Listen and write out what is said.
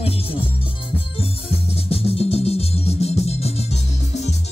Buenísimo.